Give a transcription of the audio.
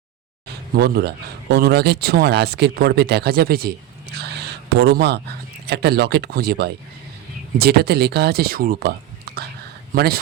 বন্ধুরা, অনুরাগের ছোঁয়ার আজকের পর্বে দেখা যাবে যে পরমা একটা লকেট খুঁজে পায়, যেটাতে লেখা আছে সুরূপা, মানে।